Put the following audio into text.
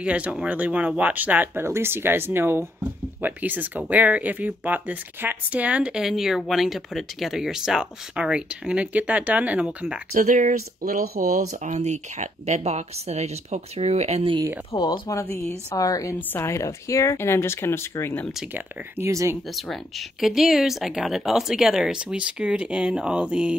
You guys don't really want to watch that, but at least you guys know what pieces go where if you bought this cat stand and you're wanting to put it together yourself. All right, I'm gonna get that done and I will come back. So there's little holes on the cat bed box that I just poked through, and the poles, one of these are inside of here, and I'm just kind of screwing them together using this wrench. Good news, I got it all together. So we screwed in all the